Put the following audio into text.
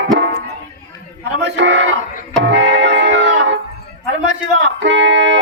Paramasiva, Paramasiva, Paramasiva.